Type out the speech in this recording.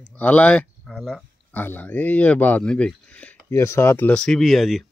आला है? आला। आला, ये बात नहीं भाई। ये साथ लस्सी भी है जी।